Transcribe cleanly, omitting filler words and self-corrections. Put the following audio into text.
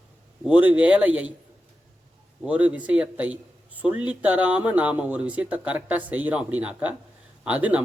ஒரு வேலையை, ஒரு விஷயத்தை சொல்லித்தராமல் நாம் ஒரு விஷயத்தை கரெக்டாக செய்கிறோம் அப்படின்னாக்கா அது.